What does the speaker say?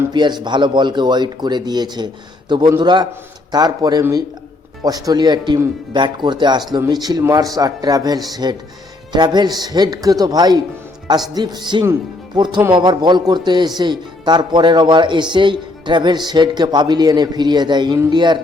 Umpires ভালো বলকে wide করে দিয়েছে। তো বন্ধুরা, তারপরে Australia team bat করতে আসলো মিচেল মার্শ আর ট্রাভিস হেড। ট্রাভিস হেডকে তো ভাই আর্শদীপ সিং প্রথম ওভার বল করতে এসেই তারপরের ওভার এসেই ট্রাভিস হেডকে পাভিলিয়নে ফিরিয়ে দেয়। ইন্ডিয়ার।